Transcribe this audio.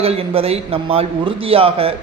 என்பதை நம்மால் உறுதியாக.